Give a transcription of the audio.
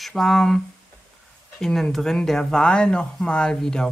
Schwarm. Innen drin der Wal nochmal wieder.